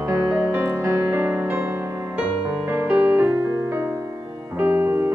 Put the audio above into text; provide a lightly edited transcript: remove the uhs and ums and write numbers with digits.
(no speech)